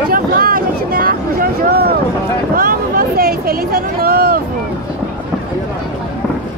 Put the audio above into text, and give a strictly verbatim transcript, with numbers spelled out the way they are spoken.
Giovanni, Tinaco, Jojo. Amo vocês. Feliz Ano Novo.